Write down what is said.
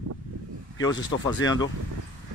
Que hoje estou fazendo.